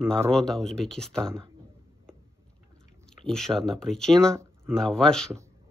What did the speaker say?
Народа Узбекистана. Еще одна причина: на вашу.